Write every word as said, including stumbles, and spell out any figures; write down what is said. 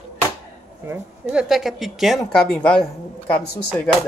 Né? Ele até que é pequeno, cabe em várias, cabe sossegado.